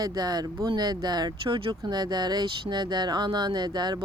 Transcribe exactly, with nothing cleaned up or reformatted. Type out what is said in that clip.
Der, bu ne der, çocuk ne der, eş ne der, ana ne der.